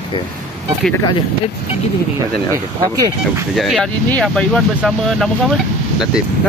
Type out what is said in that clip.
Okey. Okey, cakap aja. Gini gini. Macam ni, okey. Okey. Okey, hari ni Abang Irwan bersama nama kau apa? Latif.